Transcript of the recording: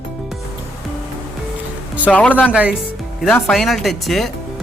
So அவ்வளோதான் guys, இதான் final Dutch.